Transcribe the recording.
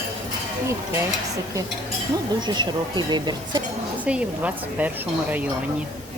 І кексики. Ну, дуже широкий вибір. Це є в 21 районі.